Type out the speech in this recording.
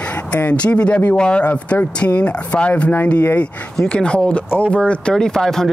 And GVWR of 13,598. You can hold over 3,500